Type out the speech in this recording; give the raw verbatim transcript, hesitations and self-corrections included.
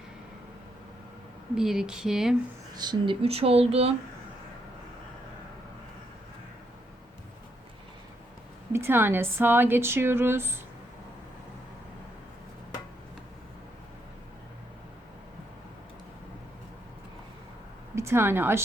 bir, iki, şimdi üç oldu. Bir tane sağa geçiyoruz. Bir tane aşağı.